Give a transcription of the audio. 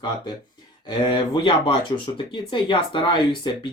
Бо я бачу, що такі це я стараюся.